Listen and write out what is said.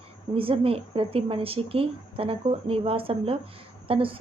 నిజమే, ప్రతి మనిషికి తనకు నివాసంలో తన.